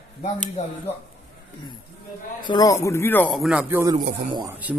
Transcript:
မင်္ဂလိတာတွေတော့ ဆိုတော့ အခု တပည့်တော် ခုနပြောသလိုပေါ့ ဘုန်းဘုန်းကရှင်။